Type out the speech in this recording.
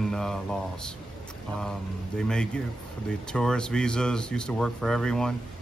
Laws. They may give the tourist visas used to work for everyone.